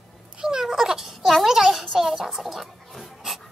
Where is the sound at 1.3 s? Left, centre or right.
Centre.